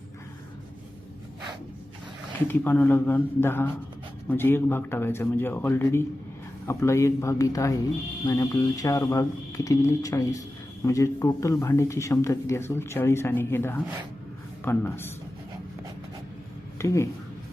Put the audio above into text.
किती पाणी लागेल? 10, म्हणजे एक भाग टाकायचा. म्हणजे ऑलरेडी आपला एक भाग इथं आहे आणि आपल्याला चार भाग किती दिले? 40. म्हणजे टोटल भांड्याची क्षमता किती असेल? 40 आणि हे 10, 50. ठीक आहे.